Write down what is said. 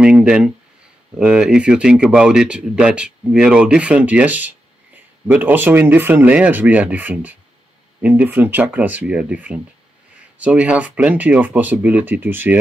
Then, if you think about it, that we are all different, yes, but also in different layers we are different. In different chakras we are different. So we have plenty of possibility to share.